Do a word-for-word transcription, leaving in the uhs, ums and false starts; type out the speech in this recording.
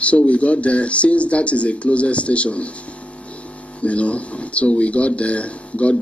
So we got there, since that is the closest station, you know. So we got there, got.